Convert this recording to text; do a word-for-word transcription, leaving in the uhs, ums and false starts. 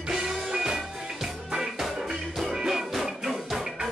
Good. Be good.